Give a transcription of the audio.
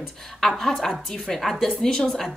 Our paths are different. Our destinations are